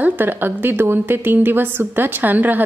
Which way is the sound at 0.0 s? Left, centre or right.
Right.